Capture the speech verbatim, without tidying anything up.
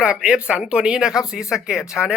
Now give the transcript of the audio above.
หรับ Epson ตัวนี้นะครับศรีสะเกษ Channel.